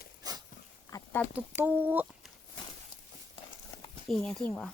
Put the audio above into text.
อัตตาตุตุ อีหยังทิ้งวะ